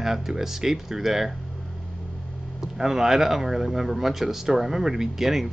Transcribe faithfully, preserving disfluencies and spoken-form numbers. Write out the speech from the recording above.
Have to escape through there. I don't know, I don't really remember much of the story. I remember the beginning.